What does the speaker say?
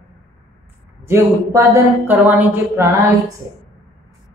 જે ઉત્પાદન કરવાની જે પ્રણાલી છે.